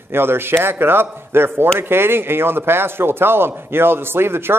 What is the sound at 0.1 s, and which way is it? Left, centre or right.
A man's voice, right.